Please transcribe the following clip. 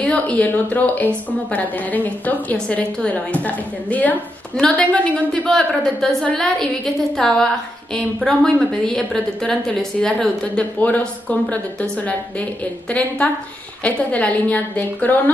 Y el otro es como para tener en stock y hacer esto de la venta extendida. No tengo ningún tipo de protector solar y vi que este estaba en promo y me pedí el protector antioleosidad reductor de poros con protector solar del 30. Este es de la línea de Cronos.